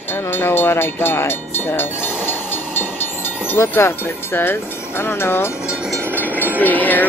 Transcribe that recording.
I don't know what I got, so look up, it says. I don't know. Let's see here.